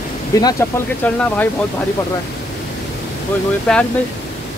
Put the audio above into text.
बिना चप्पल के चलना भाई बहुत भारी पड़ रहा है। होए होए पैर में।